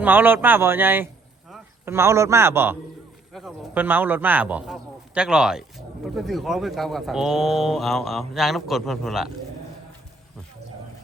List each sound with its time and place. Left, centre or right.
0.0 s a man's voice: centre